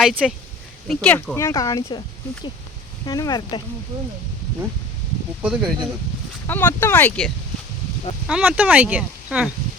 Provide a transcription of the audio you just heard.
വായിച്ചേ. നിക്ക, ഞാൻ കാണിച്ചത്. നിക്ക്, ഞാനും വരട്ടെ. 30 കഴിഞ്ഞു. ആ മൊത്തം വായിക്ക്, ആ മൊത്തം വായിക്ക്. ആ.